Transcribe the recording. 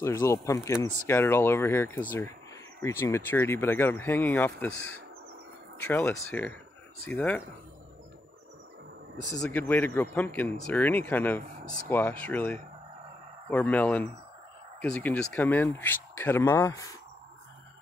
There's little pumpkins scattered all over here because they're reaching maturity, but I got them hanging off this trellis here. See that? This is a good way to grow pumpkins or any kind of squash, really, or melon, because you can just come in, cut them off.